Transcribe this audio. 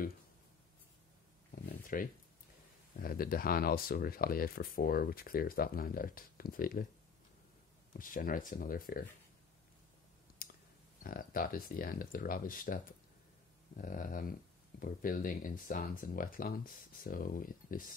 And then 3. The Dahan also retaliate for 4, which clears that land out completely, which generates another fear. That is the end of the Ravage step. We're building in sands and wetlands, so this